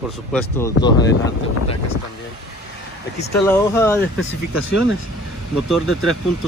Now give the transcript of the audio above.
Por supuesto, dos adelante, butacas también. Aquí está la hoja de especificaciones. Motor de 3.5.